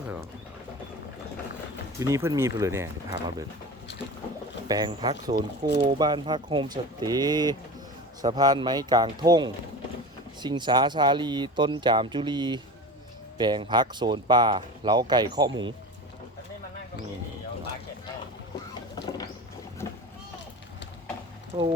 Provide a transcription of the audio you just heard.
อยู่นี่เพิ่นมีเพิ่นเลยเนี่ยเดี๋ยวพามาเบิ่ง แปลงผักโซนโคบ้านพักโฮมสเตย์ สะพานไม้กลางท่ง สิงสาสาลีต้นจามจุลี แปลงผักโซนป่าเล้าไก่ข้อหมู นี่ โอ้